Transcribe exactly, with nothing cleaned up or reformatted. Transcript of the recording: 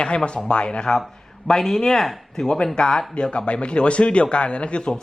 ให้มา สอง ใบนะครับ ใบนี้เนี่ยถือว่าเป็นการ์ดเดียวกับใบเมื่อกี้ถือว่าชื่อเดียวกันนะนั่นคือสวม